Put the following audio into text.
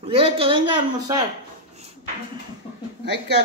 Dile que venga a almorzar. Ay,